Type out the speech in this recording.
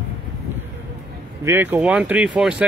Vehicle 1347.